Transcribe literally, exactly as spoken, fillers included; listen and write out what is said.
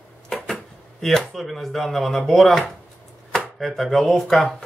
И особенность данного набора — это головка.